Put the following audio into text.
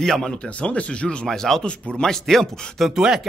E a manutenção desses juros mais altos por mais tempo. Tanto é que